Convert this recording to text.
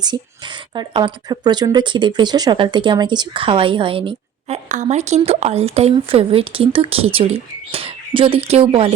কারণ আমাকে প্রচণ্ড খিদে পেয়েছে, সকাল থেকে আমার কিছু খাওয়াই হয়নি। আর আমার কিন্তু all time favourite কিন্তু খিচুড়ি। যদি কেউ বলে।